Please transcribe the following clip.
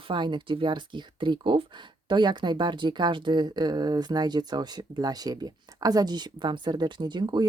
Fajnych dziewiarskich trików, to jak najbardziej każdy znajdzie coś dla siebie. A za dziś Wam serdecznie dziękuję.